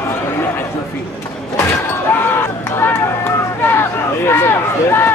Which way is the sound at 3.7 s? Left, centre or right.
Left.